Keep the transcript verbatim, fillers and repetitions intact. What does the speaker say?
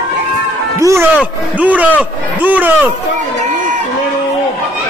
Duro, duro, duro.